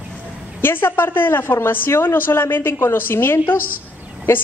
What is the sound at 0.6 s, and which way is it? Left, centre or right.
A woman's voice, left.